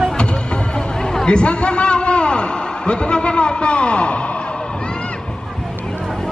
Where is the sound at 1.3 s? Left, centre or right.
Left.